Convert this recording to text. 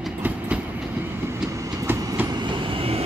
(no speech)